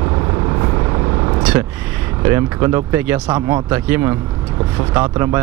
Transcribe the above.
Eu lembro que quando eu peguei essa moto aqui, mano, eu tava